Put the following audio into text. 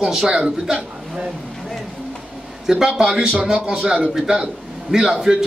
Qu'on soigne à l'hôpital. Ce n'est pas par lui seulement qu'on soigne à l'hôpital, ni la fièvre.